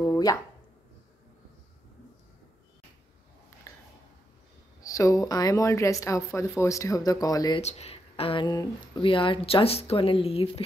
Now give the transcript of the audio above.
Yeah. So I'm all dressed up for the first day of the college and we are just gonna leave.